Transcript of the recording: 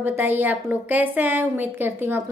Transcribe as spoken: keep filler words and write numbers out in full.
बताइए आप लोग कैसे हैं? उम्मीद करती हूँ आप।